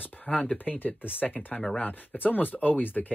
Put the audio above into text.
Time to paint it the second time around. That's almost always the case.